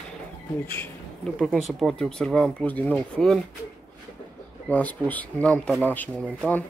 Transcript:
Deci, după cum se poate observa, am pus din nou fân. V-am spus, n-am talaș momentan.